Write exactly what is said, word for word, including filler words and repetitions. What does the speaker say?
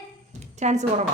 Chance കുറവാണ്.